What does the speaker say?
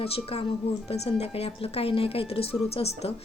कामं होऊन पण संध्याकाळी आपलं काही नाही काहीतरी सुरूच असतं.